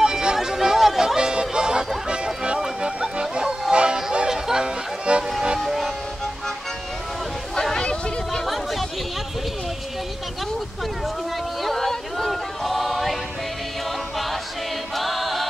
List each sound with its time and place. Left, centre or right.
0.0 s music: centre
2.0 s honk: centre
3.7 s music: centre
5.6 s music: centre
7.7 s a sound: centre
11.6 s choir: centre
15.0 s choir: centre